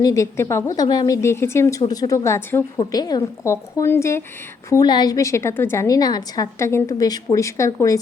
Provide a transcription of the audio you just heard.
দেখতে পাবো। তবে আমি দেখেছি ছোটো ছোটো গাছেও ফোটে, এবং কখন যে ফুল আসবে সেটা তো জানি না। আর ছাদটা কিন্তু বেশ পরিষ্কার করেছি।